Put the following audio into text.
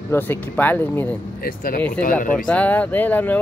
Los equipales, miren. Esta es la portada de la nueva.